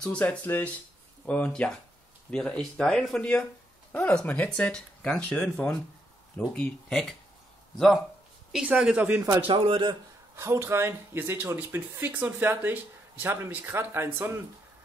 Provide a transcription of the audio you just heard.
Zusätzlich. Und ja, wäre echt geil von dir. Ah, das ist mein Headset. Ganz schön von Logitech. So, ich sage jetzt auf jeden Fall ciao, Leute. Haut rein. Ihr seht schon, ich bin fix und fertig. Ich habe nämlich gerade einen Sonnen...